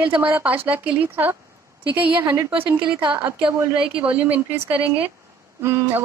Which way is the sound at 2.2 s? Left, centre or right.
Right.